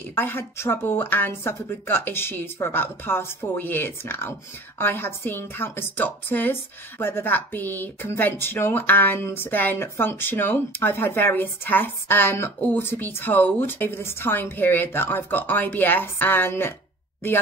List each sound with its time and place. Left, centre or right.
0.1 s a woman's voice: left